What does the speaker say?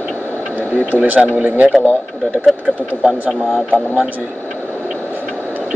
Jadi tulisan Wulingnya kalau udah deket ketutupan sama tanaman sih.